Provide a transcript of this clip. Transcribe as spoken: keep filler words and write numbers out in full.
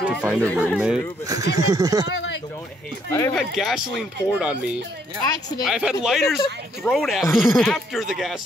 To find a roommate. I have had gasoline poured on me. Accident. I've had lighters thrown at me after the gas.